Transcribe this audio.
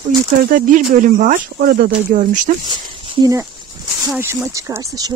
Yukarıda bir bölüm var. Orada da görmüştüm. Yine karşıma çıkarsa şöyle.